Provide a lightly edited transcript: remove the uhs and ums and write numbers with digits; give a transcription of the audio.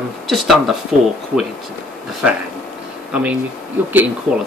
Just under £4 the fan. I mean, you're getting quality.